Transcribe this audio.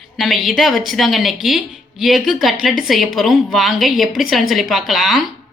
நம்ம இதை வச்சு தாங்க இன்னைக்கு எக்கு கட்லெட் செய்ய போகிறோம். வாங்க எப்படி செய்யலாம்னு சொல்லி பார்க்கலாம்.